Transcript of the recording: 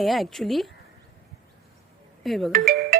आहे ॲक्च्युली. हे बघा.